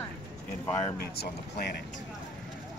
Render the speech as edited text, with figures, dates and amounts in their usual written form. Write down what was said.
environments on the planet.